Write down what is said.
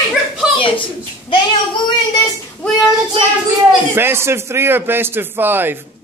Yes. Daniel, if we win this, we are the champions. Best of three or best of five?